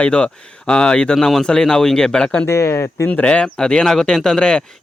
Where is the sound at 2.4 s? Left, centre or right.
Left.